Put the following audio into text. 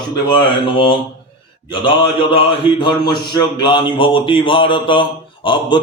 বাসুদেবায় নমঃ। যদা যদা হি ধর্মস্য গ্লানি ভবতি ভারত।